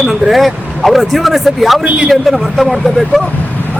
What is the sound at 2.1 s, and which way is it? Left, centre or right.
Speech, centre.